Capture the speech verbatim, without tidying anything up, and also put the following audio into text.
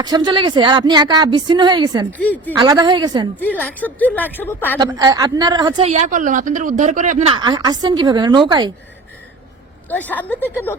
লাকসাম চলে গেছে আর আপনি একা বিচ্ছিন্ন হয়ে গেছেন, জি জি আলাদা হয়ে গেছেন। জি, লাকসাম তুই লাকসাম পানি। তবে, আ, আপনার হচ্ছে ইয়া করলাম, আপনাদের উদ্ধার করে আপনারা আ- আসছেন কিভাবে? মানে নৌকায়? ওই সামনে থেকে।